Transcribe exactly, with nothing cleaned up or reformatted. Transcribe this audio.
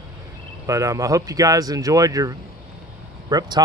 But um, I hope you guys enjoyed your reptile.